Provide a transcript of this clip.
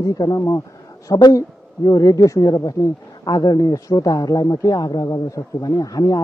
सम्झिकन म सबै यो रेडियो सुनेर बस्ने आदरणीय श्रोताहरूलाई म के आग्रह गर्न सक्छु भने हामी।